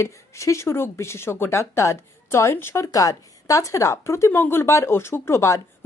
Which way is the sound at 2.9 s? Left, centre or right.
Left.